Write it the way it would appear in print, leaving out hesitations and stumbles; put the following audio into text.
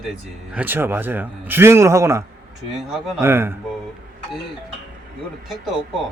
되지. 그렇죠, 맞아요. 네. 주행으로 하거나. 주행하거나 네. 뭐 이거는 택도 없고.